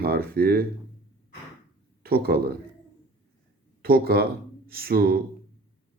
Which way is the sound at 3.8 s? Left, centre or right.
Right.